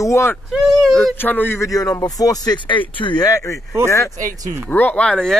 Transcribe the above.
1. The Channel U video number 4682, yeah? 4682. Rottweiler, yeah?